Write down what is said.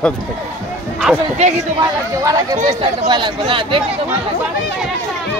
আসলে দেখি তো ভয় লাগছে, ওরাকে বসে থাকতে ভয় লাগবে না, দেখি তো ভয় লাগছে।